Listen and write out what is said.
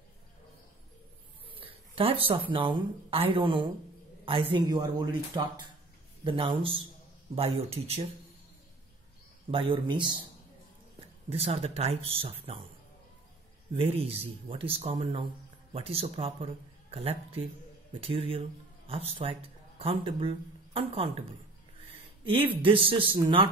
Types of noun, I don't know. I think you are already taught the nouns by your teacher, by your miss. These are the types of noun. Very easy. What is common noun? What is a proper, collective, material, abstract, countable, uncountable. If this is not